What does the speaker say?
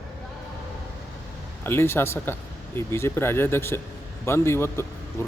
ಅಲ್ಲಿ ಶಾಸಕ, ಈ BJP ರಾಜ್ಯಾಧ್ಯಕ್ಷ ಬಂದು ಇವತ್ತು.